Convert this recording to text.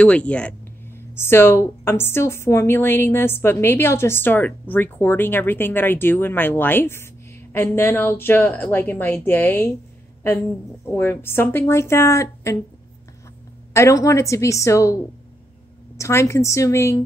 Do it yet. So I'm still formulating this, but maybe I'll just start recording everything that I do in my life, and then I'll just, like in my day, and or something like that. And I don't want it to be so time consuming.